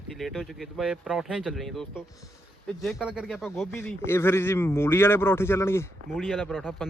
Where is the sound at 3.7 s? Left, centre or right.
Centre.